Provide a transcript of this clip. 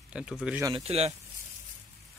Ten tu wygryziony tyle.